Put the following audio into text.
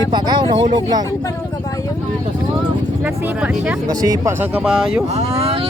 Sipa ka o nahulog lang? Nasipa siya. Nasipa sa kabayo.